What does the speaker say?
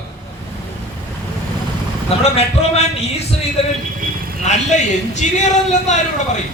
നമ്മുടെ metro man E Sreedharan നല്ല engineer അല്ലെന്ന് ആരും ഇവിടെ പറയും.